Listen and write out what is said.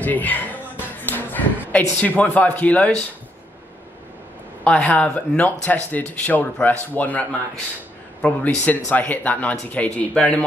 82.5 kilos. I have not tested shoulder press 1 rep max probably since I hit that 90 kg. Bearing in